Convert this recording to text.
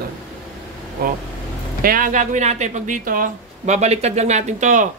Oh. Kaya ang gagawin natin pag dito, babaliktad lang natin to.